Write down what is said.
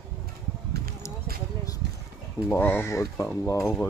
Allahu Akbar, Allahu.